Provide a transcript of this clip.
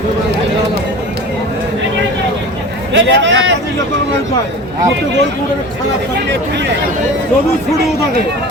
যদি ছোট থাকে।